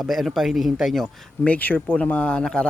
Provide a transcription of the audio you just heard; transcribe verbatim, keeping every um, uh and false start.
Abay, ano pa hinihintay nyo? Make sure po na mga nakara